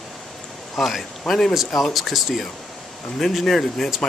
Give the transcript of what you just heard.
Hi, my name is Alex Castillo. I'm an engineer at Advanced.